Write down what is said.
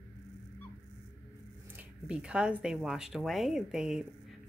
Because they washed away, they